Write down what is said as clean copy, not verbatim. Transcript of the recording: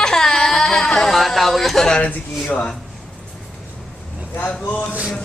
Mga bata, huwag yung tularan si Kiyo ah. Gago, seryoso.